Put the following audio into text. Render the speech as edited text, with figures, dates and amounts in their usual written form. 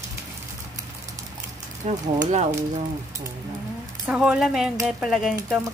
像火辣乌龙火辣。 Sa Hola, meron pala ganito.